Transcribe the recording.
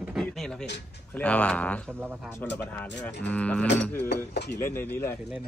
นี่แหละพี่ เขาเรียกว่า ชนรับประทาน ชนรับประทานใช่ไหม อืม แล้วคันนี้คือขี่เล่นในนี้เลย ไปเล่น